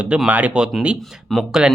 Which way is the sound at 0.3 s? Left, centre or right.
Right.